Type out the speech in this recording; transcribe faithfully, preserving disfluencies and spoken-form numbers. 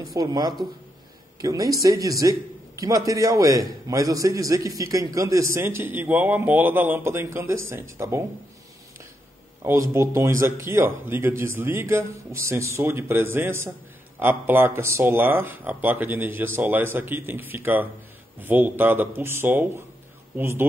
Um formato que eu nem sei dizer que material é, mas eu sei dizer que fica incandescente igual a mola da lâmpada incandescente, tá bom? Os botões aqui, ó, liga, desliga, o sensor de presença, a placa solar, a placa de energia solar, essa aqui tem que ficar voltada para o sol, os dois.